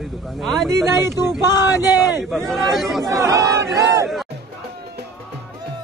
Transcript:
आंधी नहीं, तूफान है.